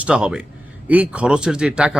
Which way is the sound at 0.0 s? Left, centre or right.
Centre.